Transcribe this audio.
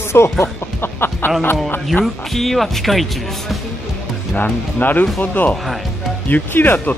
そう。雪はピカイチです。なるほど。はい。雪だと。